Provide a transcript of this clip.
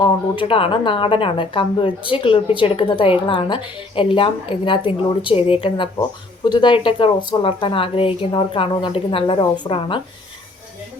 On rooted ആണ്, നാടനാണ്, കമ്പ് വെച്ച് കിളിർപ്പിച്ചെടുക്കുന്ന തൈകളാണ് എല്ലാം ഇതിനകത്ത് ഇൻക്ലൂഡ് ചെയ്തേക്കുന്നത്. അപ്പോൾ പുതുതായിട്ടൊക്കെ റോസ് വളർത്താൻ ആഗ്രഹിക്കുന്നവർക്കാണെന്നുണ്ടെങ്കിൽ നല്ലൊരു ഓഫറാണ്.